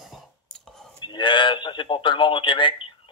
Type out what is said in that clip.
Puis ça, c'est pour tout le monde au Québec.